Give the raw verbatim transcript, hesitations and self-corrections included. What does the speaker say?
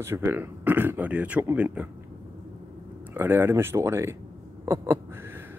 Tilfælde, og det er atomvinter. Og det er det med stort A.